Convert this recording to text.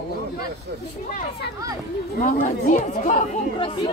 Молодец, как он красиво.